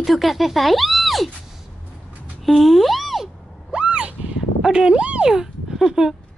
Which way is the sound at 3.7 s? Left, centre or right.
Right.